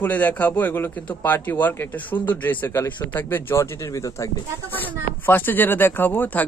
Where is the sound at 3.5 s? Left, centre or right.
Left.